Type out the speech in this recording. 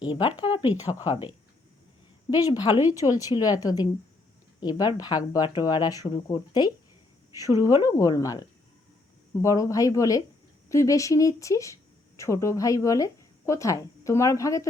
এবার তারা পৃথক হবে। বেশ ভালোই চলছিল এতদিন। এবার ভাগ বাটোয়ারা শুরু করতেই শুরু হলো গোলমাল। বড় ভাই বলে, তুই বেশি নিচ্ছিস। ছোট ভাই বলে, কোথায়, তোমার ভাগে তো।